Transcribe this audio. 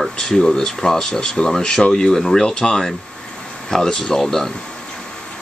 Part 2 of this process, because I'm going to show you in real time how this is all done.